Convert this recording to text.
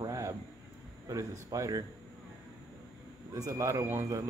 Crab, but it's a spider. There's a lot of ones that